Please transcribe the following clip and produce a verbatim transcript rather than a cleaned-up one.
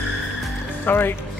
Sorry.